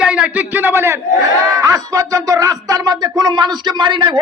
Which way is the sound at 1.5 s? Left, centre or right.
Right.